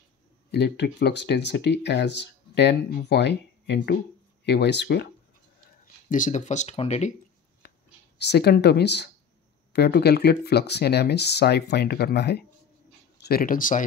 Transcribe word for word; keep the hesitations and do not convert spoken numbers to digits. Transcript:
Electric flux density as tan y into A y square. This is the first quantity. Second term is we have to calculate flux, यानी हमें psi find करना है. So written psi.